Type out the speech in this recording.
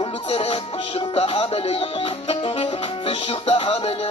ኩሉ ፅረት ፍሽኽታ ኣመለይ፣ ፍሽኽታ ኣመለይ።